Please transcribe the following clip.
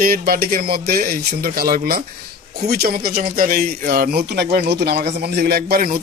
বাটিকের মধ্যে এই সুন্দর কালারগুলা খুবই চমৎকার চমৎকার। এই নতুন, একবারে নতুন, আমার কাছে মনে হচ্ছে এগুলো একবারে নতুন।